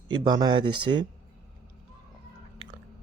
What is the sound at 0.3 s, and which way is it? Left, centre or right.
Speech, centre.